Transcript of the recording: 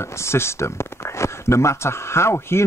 system. No matter how